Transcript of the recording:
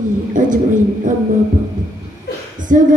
Ajma'in, amma ba'du.